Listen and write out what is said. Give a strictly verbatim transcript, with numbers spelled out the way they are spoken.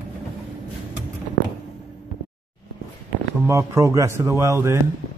Some more progress of the welding.